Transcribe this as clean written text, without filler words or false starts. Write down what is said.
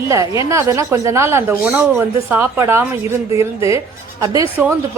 இல்லை. என்ன ஆகுதுன்னா கொஞ்ச நாள் அந்த உணவு வந்து சாப்பிடாம இருந்து இருந்து அப்படியே சோர்ந்து.